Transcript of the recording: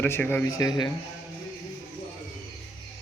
શેઠા વિશે છે.